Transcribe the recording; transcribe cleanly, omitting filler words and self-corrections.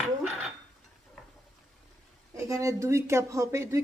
এখানে 2 কাপ হবে, 2।